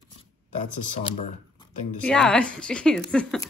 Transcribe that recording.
That's a somber thing to say. Yeah, jeez.